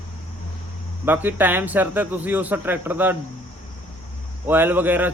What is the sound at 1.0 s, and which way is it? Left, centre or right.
Speech, centre.